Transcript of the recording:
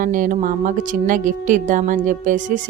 నేను మా అమ్మకు చిన్న గిఫ్ట్ ఇద్దామని చెప్పేసి.